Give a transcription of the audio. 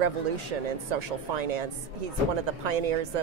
Revolution in social finance. He's one of the pioneers.